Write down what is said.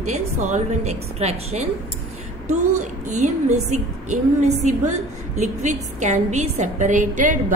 Solvent extraction. Two immiscible liquids can be separated.